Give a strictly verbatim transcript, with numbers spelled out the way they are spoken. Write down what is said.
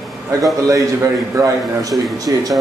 I got the laser very bright now so you can see it's